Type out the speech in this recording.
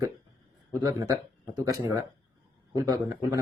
ಉದ್ವಿಗ್ನತ ಮತ್ತು ಘರ್ಷಣೆಗಳ ಉಲ್ಬಣಗೊಂಡ.